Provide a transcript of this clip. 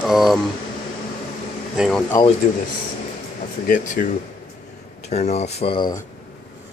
Hang on, I always do this. I forget to turn off.